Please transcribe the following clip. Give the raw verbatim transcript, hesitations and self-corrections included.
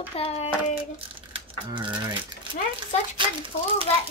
Card. All right. I'm having such good pulls at